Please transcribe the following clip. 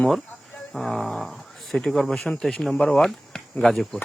মোড়, city corporation 23 নম্বর word, Gazipur.